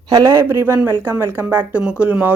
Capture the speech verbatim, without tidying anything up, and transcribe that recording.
Hello everyone, welcome welcome back to Mukul.